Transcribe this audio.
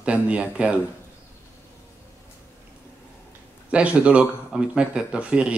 Tennie kell. Az első dolog, amit megtett a férje,